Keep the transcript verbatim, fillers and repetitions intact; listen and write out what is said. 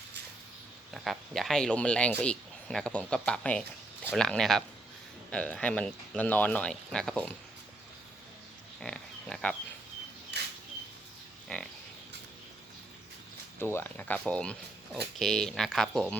นะครับอย่าให้ลมมันแรงไปอีกนะครับผมก็ปรับให้แถวหลังเนี่ยครับ เออให้มันนอนๆหน่อยนะครับผม อ่านะครับ อ่า ตัวนะครับผมโอเคนะครับผม